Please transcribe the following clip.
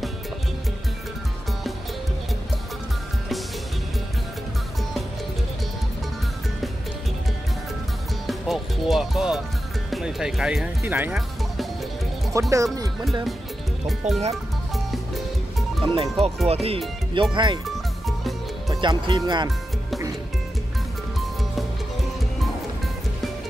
พ่อครัวก็ไม่ใช่ใครฮะที่ไหนฮะ คนเดิมอีกเหมือนเดิมสมพงษ์ครับ ตำแหน่งพ่อครัวที่ยกให้ ประจำทีมงาน